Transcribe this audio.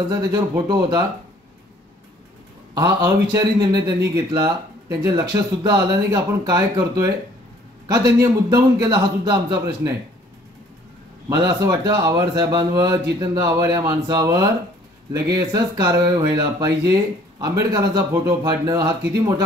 त्याच्यावर फोटो होता. हा अविचारी निर्णय त्यांनी घेतला. त्यांच्या लक्षात सुद्धा आला नाही की आपण काय करतोय, का त्यांनी हे मुद्दामून केला, हा सुद्धा आमचा प्रश्न आहे. मला असं वाटतं आव्हाड साहेबांवर, जितेंद्र आव्हाड या माणसावर लगेचच कारवाई व्हायला पाहिजे. आंबेडकरांचा फोटो फाडणं हा किती मोठा